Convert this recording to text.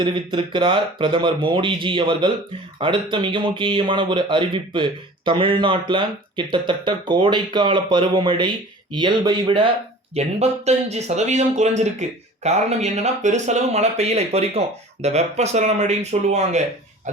தெரிவித்திருக்கிறார் பிரதமர் மோடிஜி அவர்கள். அடுத்த மிக முக்கியமான ஒரு அறிவிப்பு, தமிழ்நாட்டில் கிட்டத்தட்ட கோடைக்கால பருவமழை இயல்பை விட 85% குறைஞ்சிருக்கு. காரணம் என்னன்னா பெருசளவு மழை பெய்யல இப்போ வரைக்கும். இந்த வெப்பசலன மழைன்னு சொல்லுவாங்க.